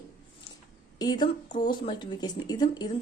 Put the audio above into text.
ഇതും cross multiplication, ഇതും ഇതും.